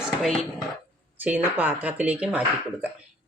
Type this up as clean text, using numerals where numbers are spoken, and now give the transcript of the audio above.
Strain ചെയ്യുന്ന പാത്രത്തിലേക്ക് മാറ്റി കൊടുക്കാം.